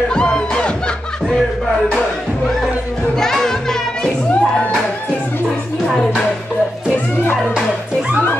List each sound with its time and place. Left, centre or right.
0.1 s music: centre
3.2 s music: centre